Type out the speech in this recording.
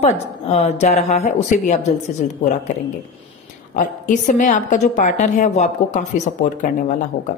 जा रहा है उसे भी आप जल्द से जल्द पूरा करेंगे। और इस समय आपका जो पार्टनर है वो आपको काफी सपोर्ट करने वाला होगा।